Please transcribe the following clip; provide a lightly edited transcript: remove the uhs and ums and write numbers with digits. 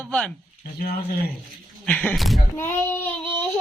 પણ.